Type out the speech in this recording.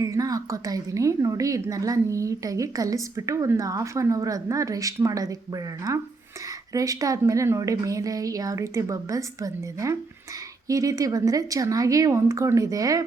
ಹಾಕ್ಕೋತಾ ಇದ್ದೀನಿ. ನೋಡಿ, ಇದನ್ನೆಲ್ಲ ನೀಟಾಗಿ ಕಲಿಸ್ಬಿಟ್ಟು ಒಂದು half an hour ಅದನ್ನ ರೆಸ್ಟ್ ಮಾಡೋದಕ್ಕೆ ಬಿಡೋಣ. ರೆಸ್ಟ್ ಆದಮೇಲೆ ನೋಡಿ, ಮೇಲೆ ಯಾವ ರೀತಿ ಬಬ್ಬಲ್ಸ್ ಬಂದಿದೆ. ಈ ರೀತಿ ಬಂದರೆ ಚೆನ್ನಾಗಿ ಹೊಂದ್ಕೊಂಡಿದೆ.